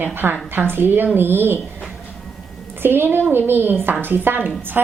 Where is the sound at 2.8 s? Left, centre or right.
Right.